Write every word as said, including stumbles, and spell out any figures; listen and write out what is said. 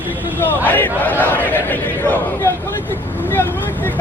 உங்கள் கொலைக்கு உங்கள் உழைக்கு.